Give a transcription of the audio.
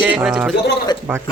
আর বাকি।